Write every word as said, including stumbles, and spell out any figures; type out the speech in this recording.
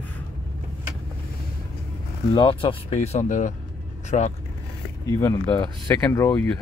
Lots of space on the truck. Even on the second row you